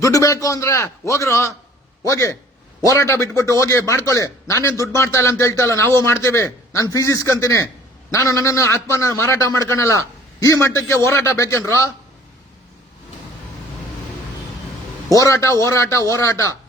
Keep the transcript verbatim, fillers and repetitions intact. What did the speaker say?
ದುಡ್ಡು ಬೇಕು ಅಂದ್ರೆ ಹೋಗ್ರೋ, ಹೋಗಿ ಹೋರಾಟ ಬಿಟ್ಬಿಟ್ಟು ಹೋಗಿ ಮಾಡ್ಕೊಳ್ಳಿ. ನಾನೇನ್ ದುಡ್ಡು ಮಾಡ್ತಾ ಇಲ್ಲ ಅಂತ ಹೇಳ್ತಾ ಇಲ್ಲ, ನಾವು ಮಾಡ್ತೀವಿ. ನಾನು ಫೀಸ್ ಇಸ್ಕೊಂತೀನಿ, ನಾನು ನನ್ನನ್ನು ಆತ್ಮನ ಮಾರಾಟ ಮಾಡ್ಕೊಳಲ್ಲ. ಈ ಮಟ್ಟಕ್ಕೆ ಹೋರಾಟ ಬೇಕೇನ್ರೋ? ಹೋರಾಟ, ಹೋರಾಟ, ಹೋರಾಟ.